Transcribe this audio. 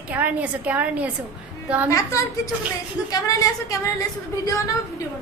Camera নিয়ে এসো, camera নিয়ে এসো। তো আমি তো আর কিছু নেই, শুধু ক্যামেরা নিয়ে এসো, ক্যামেরা নিয়ে এসো, ভিডিও বানাবো, ভিডিও।